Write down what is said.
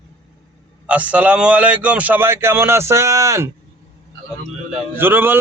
আসসালামু আলাইকুম, সবাই কেমন আছেন? জোরে।